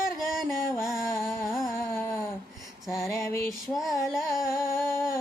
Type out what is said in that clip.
नवा साऱ्या विश्वाला.